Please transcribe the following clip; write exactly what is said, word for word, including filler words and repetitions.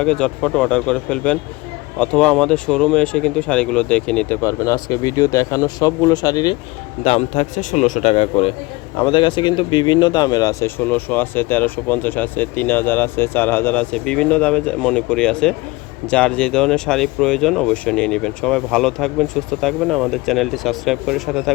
লাগে ঝটপট অর্ডার করে ফেলবেন, অথবা আমাদের শোরুমে এসে কিন্তু শাড়িগুলো দেখে নিতে পারবেন। আজকে ভিডিও দেখানো সবগুলো শাড়িরই দাম থাকছে ষোলোশো টাকা করে। আমাদের কাছে কিন্তু বিভিন্ন দামের আছে, ষোলোশো আছে, তেরোশো পঞ্চাশ আছে, তিন হাজার আছে, চার হাজার আছে, বিভিন্ন দামে মণিপুরি আছে। যার যে ধরনের শাড়ি প্রয়োজন অবশ্যই নিয়ে নেবেন। সবাই ভালো থাকবেন, সুস্থ থাকবেন। আমাদের চ্যানেলটি সাবস্ক্রাইব করে সাথে থাকবেন।